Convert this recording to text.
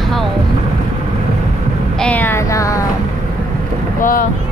Home. And, well,